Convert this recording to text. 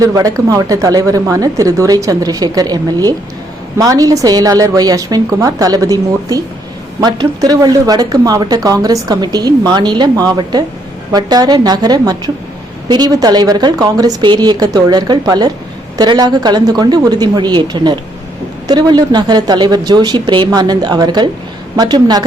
வடக்கு மாவட்ட தலைவருமான திரு துரை சந்திரசேகர் எம்எல்ஏ, மாநில செயலாளர் ஒய் அஸ்வின்குமார், தளபதி மூர்த்தி மற்றும் திருவள்ளூர் வடக்கு மாவட்ட காங்கிரஸ் கமிட்டியின் மாநில, மாவட்ட, வட்டார, நகர மற்றும் பிரிவு தலைவர்கள், காங்கிரஸ் பேரியக்க தோழர்கள் பலர் திரளாக கலந்து கொண்டு உறுதிமொழி ஏற்றனர். திருவள்ளூர் நகர தலைவர் ஜோஷி பிரேமானந்த் அவர்கள் மற்றும் நகர